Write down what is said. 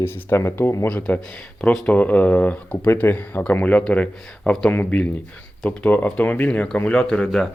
Системи, то можете просто купити акумулятори автомобільні. Тобто автомобільні акумулятори, де